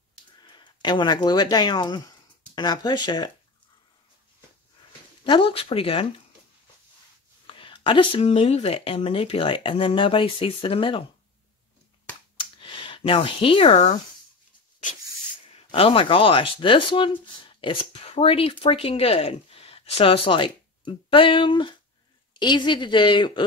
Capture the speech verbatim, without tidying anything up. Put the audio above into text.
And when I glue it down and I push it, that looks pretty good. I just move it and manipulate, and then nobody sees in the middle. Now here, oh my gosh, this one is pretty freaking good. So it's like, boom, easy to do.